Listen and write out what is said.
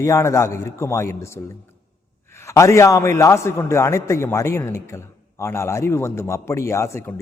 சரியானதாக இருக்குமா என்று சொல்லுங்கள். அறியாமையில் ஆசை கொண்டு அனைத்தையும் அடைய நினைக்கலாம். ஆனால் அறிவு வந்தும் அப்படியே ஆசை கொண்டு.